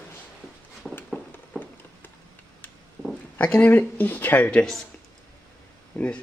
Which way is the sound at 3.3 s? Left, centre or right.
Centre.